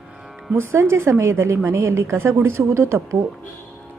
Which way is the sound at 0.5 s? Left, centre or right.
Right.